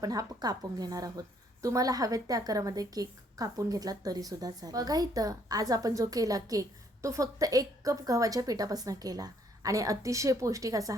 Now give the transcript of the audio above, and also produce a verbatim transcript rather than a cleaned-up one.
आपण हा कापून घेणार आहोत. तुम्हाला हवेत त्या आकारामध्ये केक कापून घेतला तरीसुद्धा चालेल. बघा इथं आज आपण जो केला केक तो फक्त एक कप गव्हाच्या पिठापासून केला आणि अतिशय पौष्टिक असा.